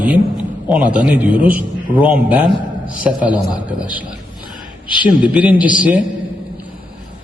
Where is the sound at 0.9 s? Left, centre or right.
Centre.